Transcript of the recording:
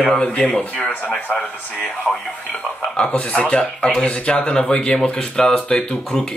Новиот game mode. Curious and excited to see how you feel about them. Ако се сеќавате на овој game mode кај што треба да стоите у круг.